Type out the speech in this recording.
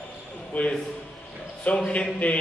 Pues son gente.